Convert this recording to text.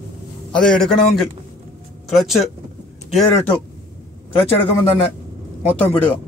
അത് എടുക്കണമെങ്കിൽ clutch gear ഇട്ടു, ക്ലച്ച് എടുക്കുമ്പം തന്നെ മൊത്തം വിടുക.